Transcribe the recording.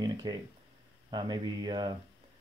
Communicate. Maybe.